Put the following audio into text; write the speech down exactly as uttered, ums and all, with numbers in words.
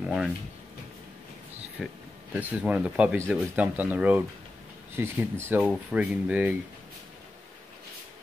Morning. This is one of the puppies that was dumped on the road. She's getting so friggin' big.